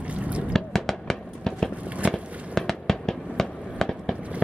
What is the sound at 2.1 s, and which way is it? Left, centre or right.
Fireworks, centre.